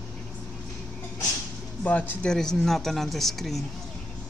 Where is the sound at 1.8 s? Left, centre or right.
Left.